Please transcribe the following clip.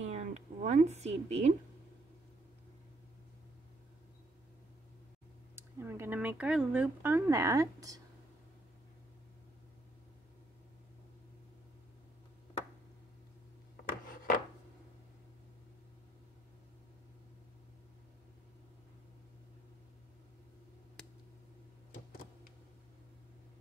And one seed bead. And we're going to make our loop on that.